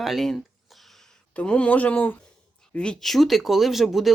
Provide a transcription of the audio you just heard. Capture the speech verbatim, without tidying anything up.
Тому можемо відчути, коли вже буде.